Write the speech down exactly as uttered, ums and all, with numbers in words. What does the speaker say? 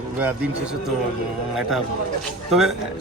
দিন শেষে তো উম, এটা তবে।